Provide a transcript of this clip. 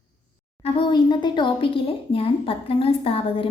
അപ്പോൾ ഇന്നത്തെ ടോപ്പിക്കിൽ ഞാൻ പത്രങ്ങളും സ്ഥാപകരും.